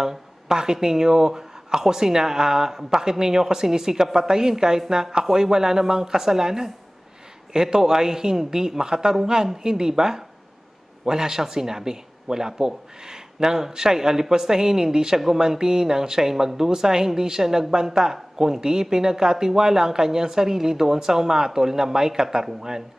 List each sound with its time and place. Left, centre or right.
0.0 s speech: centre